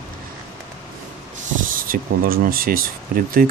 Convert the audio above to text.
Стекло должно сесть впритык.